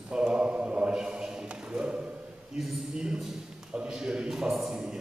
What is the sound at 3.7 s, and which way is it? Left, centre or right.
A man's voice, centre.